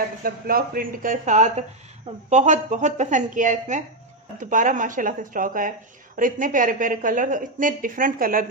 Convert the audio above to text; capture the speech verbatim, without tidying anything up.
मतलब block print के साथ बहुत बहुत पसंद किया इसमें। दोबारा माशाल्लाह से स्टॉक आया और इतने प्यारे प्यारे कलर, इतने डिफरेंट कलर।